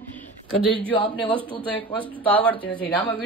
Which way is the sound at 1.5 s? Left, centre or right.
Centre.